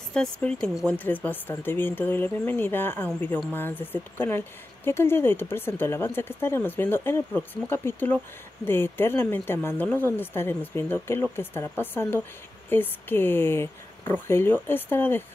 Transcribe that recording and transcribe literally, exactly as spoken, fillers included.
Estás? Espero y te encuentres bastante bien. Te doy la bienvenida a un video más desde tu canal, ya que el día de hoy te presento el avance que estaremos viendo en el próximo capítulo de Eternamente Amándonos, donde estaremos viendo que lo que estará pasando es que Rogelio estará dejando